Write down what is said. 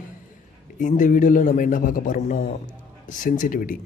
இந்த வீடியோவில் நம்ம என்ன பார்க்க போகிறோம்னா சென்சிட்டிவிட்டி.